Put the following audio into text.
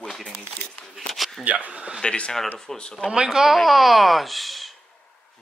We didn't eat yesterday. Yeah. There isn't a lot of food, so Oh my gosh.